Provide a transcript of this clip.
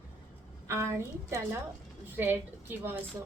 आणि त्याला रेड किंवा असं.